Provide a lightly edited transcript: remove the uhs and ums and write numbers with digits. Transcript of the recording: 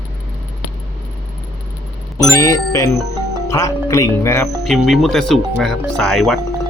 ตรงนี้เป็นพระกริ่งนะครับ พิมพ์วิมุตติสุขนะครับ สายวัด